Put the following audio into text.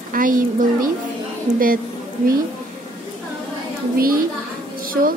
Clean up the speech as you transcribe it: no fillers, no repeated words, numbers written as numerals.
I believe that we should.